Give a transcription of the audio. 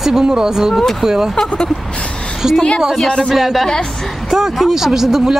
Би морозиво би купила. Що ж там морозиво? 2 рубля, да. Так, звісно, ви ж не домовлялися.